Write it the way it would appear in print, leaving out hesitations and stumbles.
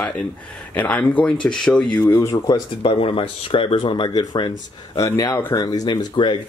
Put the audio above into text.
And I'm going to show you, it was requested by one of my subscribers, one of my good friends, now currently, his name is Greg.